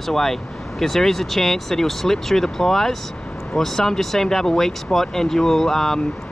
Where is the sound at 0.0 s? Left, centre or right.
Centre.